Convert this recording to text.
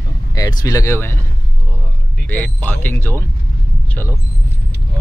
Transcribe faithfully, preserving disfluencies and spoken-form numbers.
Ads भी लगे हुए हैं और paid parking zone. चलो।